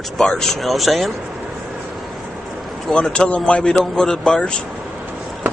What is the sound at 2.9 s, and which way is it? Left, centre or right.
A man's voice, centre.